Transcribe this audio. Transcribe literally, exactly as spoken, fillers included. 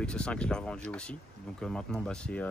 X cinq, je l'ai revendu aussi. Donc euh, maintenant, bah, c'est.